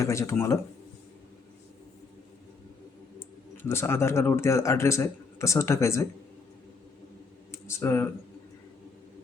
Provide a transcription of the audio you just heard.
टाकायचे तुम्हाला. जसं आधार कार्डवरती ॲड्रेस आहे तसंच टाकायचं आहे.